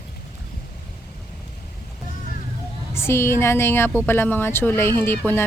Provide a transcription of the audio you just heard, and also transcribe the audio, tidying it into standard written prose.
Si nanay nga po pala mga chulay, hindi po namin